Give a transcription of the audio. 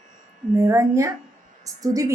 നിറഞ്ഞ സ്തുതി.